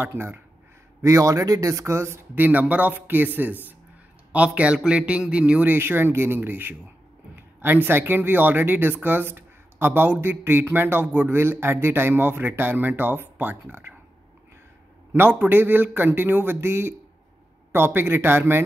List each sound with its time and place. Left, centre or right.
0.0 s speech: right
1.0 s speech: right
15.1 s speech: right